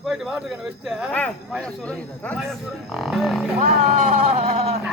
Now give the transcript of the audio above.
போயிட்டு வாட்டர் கேனை வச்சுட்டு மாயாசூரன் மாயாசூரன்.